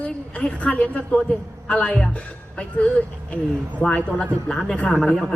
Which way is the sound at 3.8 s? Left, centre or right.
Left.